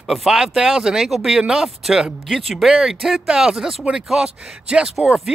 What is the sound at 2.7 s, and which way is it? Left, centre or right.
Speech, centre.